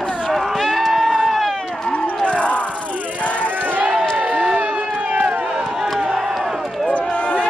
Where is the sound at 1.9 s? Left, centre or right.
Left.